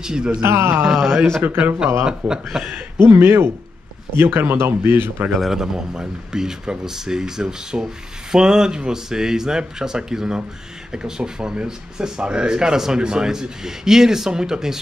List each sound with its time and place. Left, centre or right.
0.0 s speech: right
0.4 s speech: right
1.0 s speech: centre
1.8 s speech: centre
3.2 s speech: right
5.3 s a man's voice: centre
5.6 s speech: centre